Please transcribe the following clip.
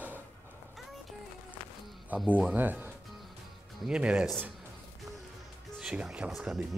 Tá boa, né? Ninguém merece. Você chega naquelas academias.